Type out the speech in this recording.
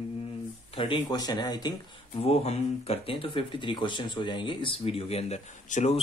13 question है I think, वो हम करते हैं, तो 53 क्वेश्चन हो जाएंगे इस वीडियो के अंदर। चलो।